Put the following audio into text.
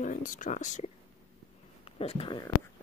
Strasser. That's kind of.